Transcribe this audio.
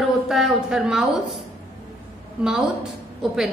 होता है उधर माउथ ओपन।